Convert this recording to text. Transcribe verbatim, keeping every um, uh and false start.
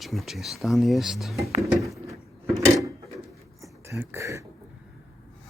Zobaczmy, czy stan jest. Tak.